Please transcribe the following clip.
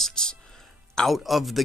Out of the